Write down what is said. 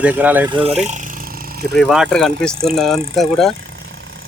ఎకరాలు అవుతుంది. మరి ఇప్పుడు ఈ వాటర్ కనిపిస్తున్నదంతా కూడా.